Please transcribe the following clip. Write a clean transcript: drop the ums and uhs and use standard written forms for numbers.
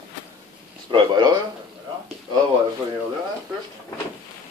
Spraybarer, ja. Ja, det var jo for ja, det her først.